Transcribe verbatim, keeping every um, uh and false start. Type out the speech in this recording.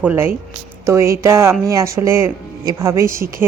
পোলাই। তো এটা আমি আসলে এভাবেই শিখে।